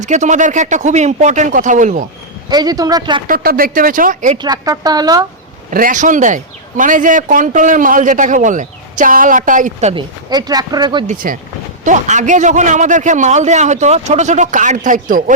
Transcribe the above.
আজকে তোমাদেরকে একটা খুবই ইম্পর্টেন্ট কথা বলবো। এই যে তোমরা ট্রাক্টরটা দেখতে পেয়েছো, এই ট্রাক্টরটা হলো রেশন দেয়, মানে যে কন্ট্রোলের মাল যেটাকে বলে, চাল আটা ইত্যাদি, এই ট্রাক্টরে করে দিচ্ছে। তো আগে যখন আমাদেরকে মাল দেওয়া হতো, ছোট ছোট কার্ড থাকতো, ওই।